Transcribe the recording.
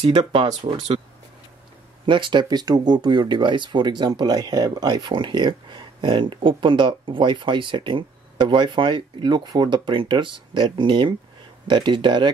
See the password. So next step is to go to your device. For example, I have iPhone here, and open the Wi-Fi setting. The Wi-Fi, look for the printers, that name, that is